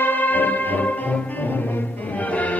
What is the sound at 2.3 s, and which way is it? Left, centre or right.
Music, left.